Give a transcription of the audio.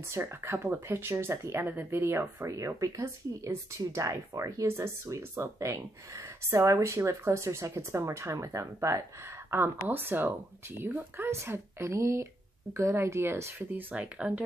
Insert a couple of pictures at the end of the video for you because he is to die for. He is the sweetest little thing. So I wish he lived closer so I could spend more time with him. But also, do you guys have any good ideas for these like